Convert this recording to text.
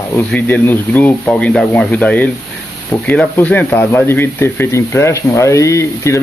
os vídeos dele nos grupos, alguém dar alguma ajuda a ele, porque ele é aposentado, mas devido ter feito empréstimo, aí tira.